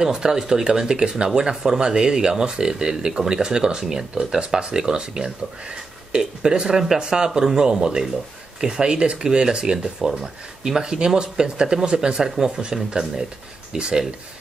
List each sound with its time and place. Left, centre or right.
0.0 s speech: centre
12.2 s speech: centre